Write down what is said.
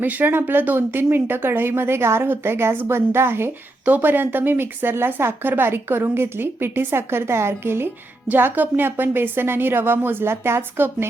मिश्रण आपलं 2-3 मिनटं कढईमध्ये गार होतंय, गॅस बंद आहे. तोपर्यंत मी मिक्सरला साखर बारीक करून घेतली, पिठी साखर तयार केली. ज्या कपने आपण बेसन आणि रवा मोजला त्याच कपने.